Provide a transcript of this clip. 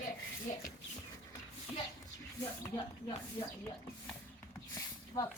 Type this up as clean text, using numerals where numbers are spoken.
Bak.